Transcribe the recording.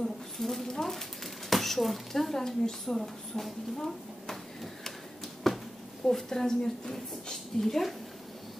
40-42. Шорты размер 40-42. Кофта размер 34.